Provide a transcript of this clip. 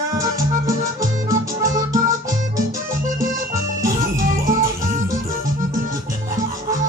Rumba caliente.